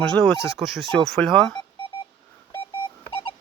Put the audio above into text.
Можливо, це скоріше всього фольга.